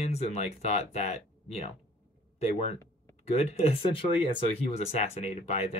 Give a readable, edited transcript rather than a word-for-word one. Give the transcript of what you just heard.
and like thought that, you know, they weren't good essentially, and so he was assassinated by them.